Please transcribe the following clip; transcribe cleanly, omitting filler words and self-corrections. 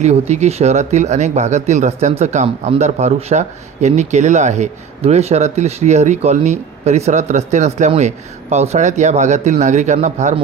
होती की शहरातील अनेक भागातील रस्त्यांचं काम आमदार फारुख शाह यांनी केलेलं आहे. धुळे शहरातील श्रीहरी कॉलनी परिसरात रस्ते नसल्यामुळे पावसाळ्यात या भागातील नागरिकांना फार.